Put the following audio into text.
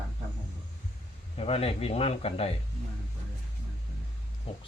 3 3 6 แต่ว่าเลขวิ่งมานำกันได้ มาไปเลยมาไปเลย หก